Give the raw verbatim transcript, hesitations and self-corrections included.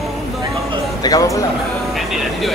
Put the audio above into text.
Cakap apa pula?